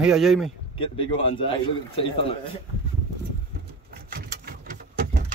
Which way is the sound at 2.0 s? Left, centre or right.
Centre.